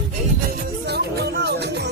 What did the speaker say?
Eyleme sen bana.